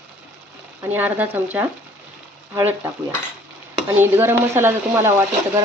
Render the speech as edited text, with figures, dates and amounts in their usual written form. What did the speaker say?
आणि अर्धा चमचा हळद टाकूया. आणि गरम मसाला जर तुम्हाला वाटलं तर गरम.